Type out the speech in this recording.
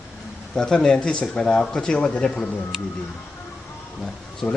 แต่ถ้าเณรที่สึกไปแล้วก็เชื่อว่าจะได้พลเมืองดีๆ นะส่วน